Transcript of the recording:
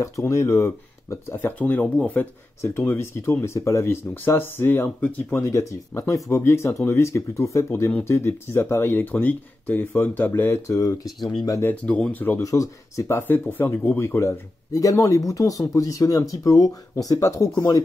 Tourner l'embout en fait, c'est le tournevis qui tourne mais c'est pas la vis. Donc ça c'est un petit point négatif. Maintenant il faut pas oublier que c'est un tournevis qui est plutôt fait pour démonter des petits appareils électroniques, téléphone, tablette, qu'est-ce qu'ils ont mis, manette, drone, ce genre de choses. C'est pas fait pour faire du gros bricolage. Également les boutons sont positionnés un petit peu haut, on sait pas trop comment les